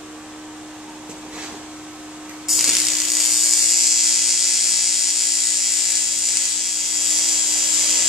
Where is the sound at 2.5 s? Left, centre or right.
Centre.